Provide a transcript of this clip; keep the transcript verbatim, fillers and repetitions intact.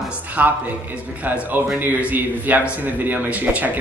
This topic is because over New Year's Eve, if you haven't seen the video, make sure you check it